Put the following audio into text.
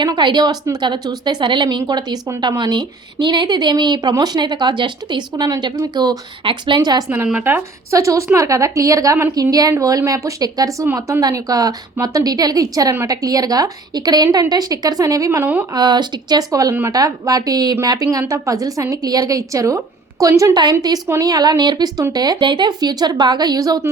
ఒక ఐడియా వస్తుంది కదా చూస్తే, సరేలే మేము కూడా తీసుకుంటాము అని. నేనైతే ఇదేమి ప్రమోషన్ అయితే కాదు, జస్ట్ తీసుకున్నానని చెప్పి మీకు ఎక్స్ప్లెయిన్ చేస్తున్నాను అనమాట. సో చూస్తున్నారు కదా, క్లియర్గా మనకి India and world map stickers మొత్తం దాని యొక్క మొత్తం డీటెయిల్గా ఇచ్చారనమాట క్లియర్గా. ఇక్కడ ఏంటంటే స్టిక్కర్స్ అనేవి మనం స్టిక్ చేసుకోవాలన్నమాట. వాటి మ్యాపింగ్ అంతా పజిల్స్ అన్ని క్లియర్గా ఇచ్చారు. కొంచెం టైం తీసుకొని అలా నేర్పిస్తుంటే ఇదైతే ఫ్యూచర్ బాగా యూజ్ అవుతుంది.